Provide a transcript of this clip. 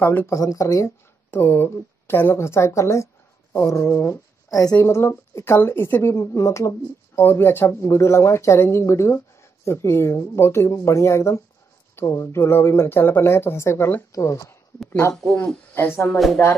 Public पसंद कर रही है। तो चैनल को सब्सक्राइब कर लें और ऐसे ही मतलब कल इससे भी मतलब और भी अच्छा वीडियो लाऊंगा, चैलेंजिंग वीडियो, जो कि बहुत ही बढ़िया एकदम। तो जो लोग अभी मेरे चैनल पर नए हैं तो सब्सक्राइब कर लें। तो प्लीज़। आपको ऐसा मज़ेदार।